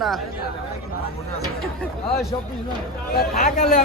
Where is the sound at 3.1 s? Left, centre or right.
Left.